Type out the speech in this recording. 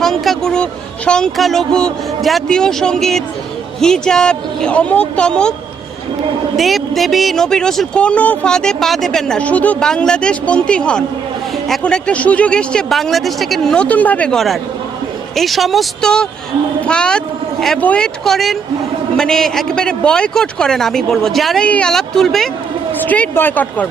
সংখ্যাগুরু, সংখ্যালঘু, জাতীয় সঙ্গীত, হিজাব, অমুক তমুক, দেব দেবী, নবী রসুল, কোনো ফাঁদে পা দেবেন না। শুধু বাংলাদেশপন্থী হন। এখন একটা সুযোগ এসছে বাংলাদেশটাকে নতুনভাবে গড়ার। এই সমস্ত ফাঁদ অ্যাভয়েড করেন, মানে একেবারে বয়কট করেন। আমি বলবো যারাই এই আলাপ তুলবে স্ট্রেট বয়কট করবেন।